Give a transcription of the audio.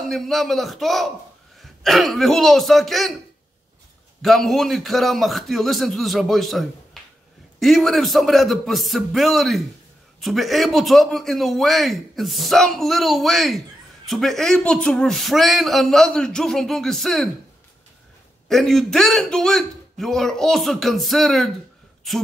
נמנע מלאכתו, והוא לא עושה כן, גם הוא נקרא מחטיא. Listen to this, Rabbi Isai. Even if somebody had the possibility to be able to help him in a way, in some little way, to be able to refrain another Jew from doing a sin, and you didn't do it, you are also considered to